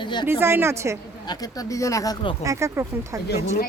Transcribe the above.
Design আছে, এক একটা ডিজাইন এক এক রকম, এক এক রকম থাকবে। হলুদ।